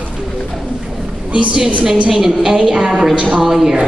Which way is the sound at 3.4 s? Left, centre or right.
Centre.